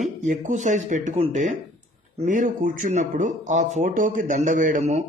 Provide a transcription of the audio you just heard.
ఎక్కువ సైజు పెట్టుకుంటే మీరు కూర్చున్నప్పుడు ఆ ఫోటోకి దండ వేయడము.